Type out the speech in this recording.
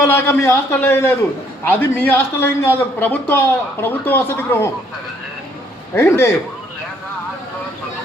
లాగా మీ హాస్టల్లో వేయలేదు. అది మీ హాస్టల్ ఏం కాదు, ప్రభుత్వ వసతి గృహం. ఏంటి?